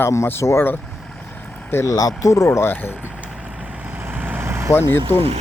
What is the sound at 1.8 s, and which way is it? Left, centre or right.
Speech, left.